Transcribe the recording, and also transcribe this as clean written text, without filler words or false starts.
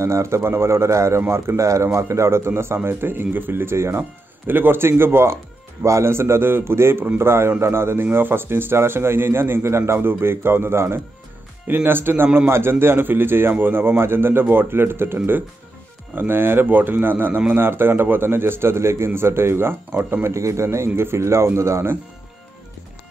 നേരത്തെ പറഞ്ഞ പോലെ അവിടെ ഒരു ആരോ മാർക്കുണ്ട്. ആരോ മാർക്കിന്റെ അവിടെ എത്തുന്ന സമയത്ത് ഇങ്ക് ഫില്ല് ചെയ്യണം. ഇതിൽ കുറച്ച് ഇങ്ക് ബാലൻസ് ഉണ്ട്. അത് പുതിയ പ്രിന്റർ ആയതുകൊണ്ടാണ്. അത് നിങ്ങൾ ഫസ്റ്റ് ഇൻസ്റ്റാളേഷൻ കഴിഞ്ഞ് കഴിഞ്ഞാൽ നിങ്ങൾക്ക് രണ്ടാമത് ഉപയോഗിക്കാവുന്നതാണ്. ഇനി നെക്സ്റ്റ് നമ്മൾ മജന്തയാണ് ഫില്ല് ചെയ്യാൻ പോകുന്നത്. അപ്പോൾ മജന്തന്റെ ബോട്ടിൽ എടുത്തിട്ടുണ്ട്. നേരെ ബോട്ടിൽ നമ്മൾ നേരത്തെ കണ്ട പോലെ തന്നെ ജസ്റ്റ് അതിലേക്ക് ഇൻസേർട്ട് ചെയ്യുക. ഓട്ടോമാറ്റിക്കായിട്ട് തന്നെ ഇങ്ക് ഫില്ലാവുന്നതാണ്.